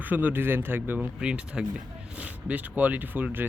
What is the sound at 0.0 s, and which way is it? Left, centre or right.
Speech, right.